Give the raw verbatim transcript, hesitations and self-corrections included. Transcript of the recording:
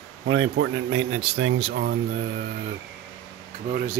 One of the important maintenance things on the Kubotas.